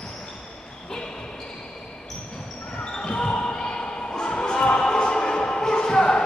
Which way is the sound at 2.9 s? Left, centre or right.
Left.